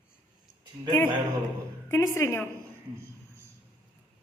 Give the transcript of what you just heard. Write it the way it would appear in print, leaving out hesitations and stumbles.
ತಿನ್ಬೇಕು, ಬಾಯಿ ಹಿಡ್ಕೋಬೇಕು. ತಿನ್ನಿಸ್ರಿ ನೀವು.